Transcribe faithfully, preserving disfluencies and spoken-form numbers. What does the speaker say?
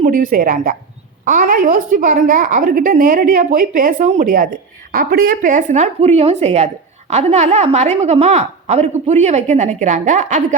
முடிவு செய்கிறாங்க. ஆனால் யோசிச்சு பாருங்க, அவர்கிட்ட நேரடியாக போய் பேசவும் முடியாது. அப்படியே பேசினால் புரியவும் செய்யாது. அதனால மறைமுகமாக அவருக்கு புரிய வைக்க நினைக்கிறாங்க. அதுக்கு.